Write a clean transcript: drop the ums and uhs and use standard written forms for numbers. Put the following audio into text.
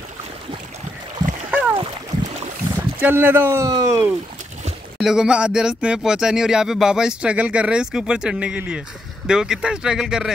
चलने दो लोगों, मैं आधे रास्ते में पहुंचा नहीं और यहाँ पे बाबा स्ट्रगल कर रहे हैं इसके ऊपर चढ़ने के लिए। देखो कितना स्ट्रगल कर रहे हैं।